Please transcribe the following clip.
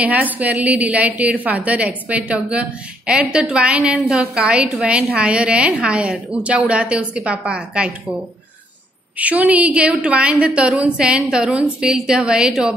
Neha squarely delighted father expect tug at the twine and the kite went higher and higher. ऊंचा उड़ाते उसके पापा kite को। Soon he gave twine the Tarun and Tarun felt the weight of.